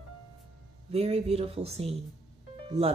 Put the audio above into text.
Very beautiful scene. Love.